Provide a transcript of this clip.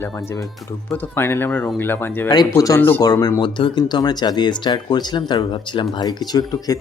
পাঞ্জাবে একটু ঢুকবো। তো ফাইনালি আমরা রঙ্গিলা পাঞ্জাবে। আর এই প্রচণ্ড গরমের মধ্যেও কিন্তু আমরা চা দিয়ে স্টার্ট করেছিলাম। তারপর ভাবছিলাম ভারী কিছু একটু খেতে।